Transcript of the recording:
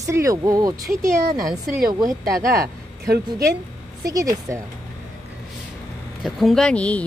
쓰려고 최대한 안 쓰려고 했다가 결국엔 쓰게 됐어요. 자, 공간이.